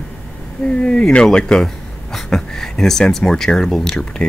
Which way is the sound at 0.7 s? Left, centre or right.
Centre.